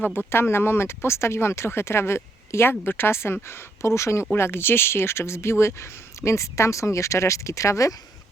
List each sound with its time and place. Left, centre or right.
0.0 s speech: left